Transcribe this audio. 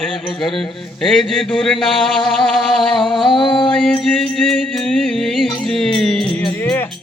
વગર એ જી દૂર ના જી જી જી જી.